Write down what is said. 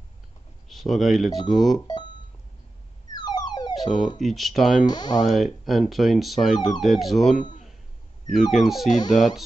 So guys, let's go. So each time I enter inside the dead zone, you can see that